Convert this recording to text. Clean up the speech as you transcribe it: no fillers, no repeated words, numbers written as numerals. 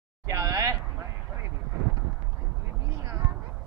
Eh?